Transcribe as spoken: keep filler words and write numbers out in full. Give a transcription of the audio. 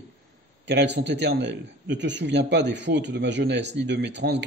car elles sont éternelles. Ne te souviens pas des fautes de ma jeunesse, ni de mes transgressions.